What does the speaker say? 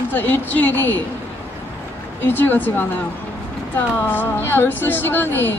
진짜 일주일이 일주일 같지가 않아요. 진짜. 벌써 시간이.